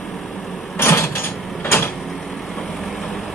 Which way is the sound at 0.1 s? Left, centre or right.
Centre.